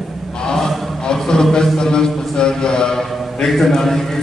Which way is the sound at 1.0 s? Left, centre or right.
Left.